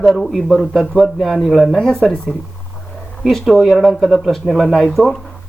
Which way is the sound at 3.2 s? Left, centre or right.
Centre.